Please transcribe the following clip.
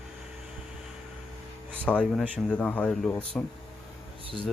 Sahibine şimdiden hayırlı olsun. Siz de.